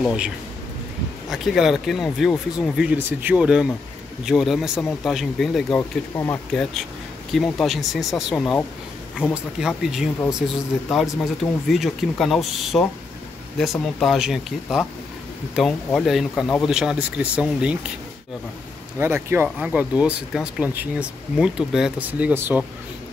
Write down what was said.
Loja. Aqui, galera, quem não viu, eu fiz um vídeo desse diorama. Diorama é essa montagem bem legal aqui, tipo uma maquete. Que montagem sensacional. Vou mostrar aqui rapidinho para vocês os detalhes, mas eu tenho um vídeo aqui no canal só dessa montagem aqui, tá? Então, olha aí no canal, vou deixar na descrição o link. Galera, aqui ó, água doce, tem umas plantinhas muito beta, se liga só.